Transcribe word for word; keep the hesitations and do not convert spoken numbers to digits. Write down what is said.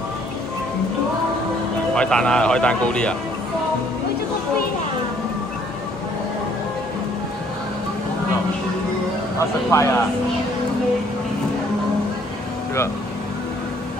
海胆啊，海胆够力啊！我这个贵啦。二十块啊，这个。